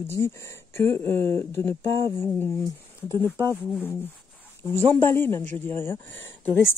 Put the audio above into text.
Dis que de ne pas vous emballer même, je dirais, hein, de rester.